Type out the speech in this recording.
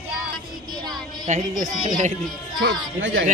झांसी की रानी। रह दीजिए, रहने दीजिए। छोड़, नहीं जाएगा।